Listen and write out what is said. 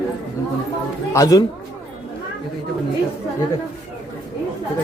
अजून?